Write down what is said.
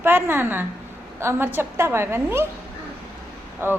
చెప్పారు నాన్న. మరి చెప్తావా ఇవన్నీ?